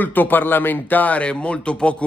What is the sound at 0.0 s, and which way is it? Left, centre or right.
Speech, left.